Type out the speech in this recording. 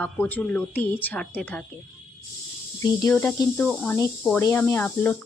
কচুর লতি ছাড়তে থাকে। ভিডিওটা কিন্তু অনেক পরে আমি আপলোড।